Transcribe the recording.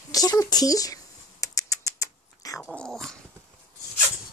Get him, T. Ow.